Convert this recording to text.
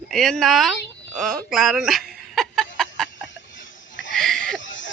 Ayan na. Oh, klaro na.